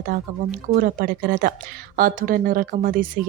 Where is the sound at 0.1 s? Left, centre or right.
Right.